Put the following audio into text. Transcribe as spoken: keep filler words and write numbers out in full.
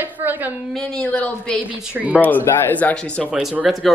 For like a mini little baby tree. Bro, that is actually so funny. So we're going to go.